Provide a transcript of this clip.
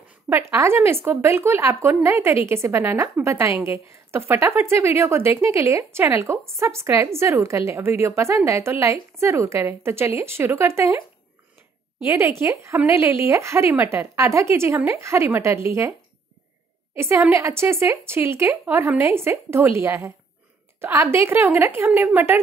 But आज हम इसको बिल्कुल आपको नए तरीके से बनाना बताएंगे। तो फटाफट से वीडियो को देखने के लिए चैनल को सब्सक्राइब ज़रूर कर लें और वीडियो पसंद आए तो लाइक ज़रूर करें। तो चलिए शुरू करते हैं। ये देखिए, हमने ले ली है हरी मटर। आधा केजी हमने हरी मटर ली है। इसे हमने अच्छे से छील के और हमने इसे धो लिया है। तो आप देख रहे होंगे ना कि हमने मटर